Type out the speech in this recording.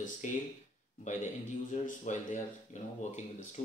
Scale by the end users while they are working with the